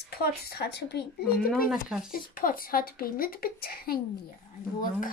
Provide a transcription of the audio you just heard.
Pot had to be little bit. This pot had to be a little bit tinier and look.